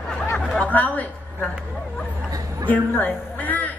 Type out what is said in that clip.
ของเขาเลย นะยืมหน่อย ไม่ให้